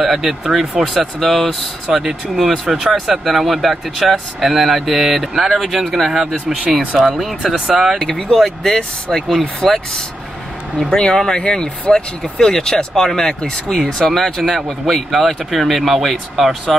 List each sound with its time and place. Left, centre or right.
0.0 s speech: centre
8.0 s speech: centre
11.0 s speech: centre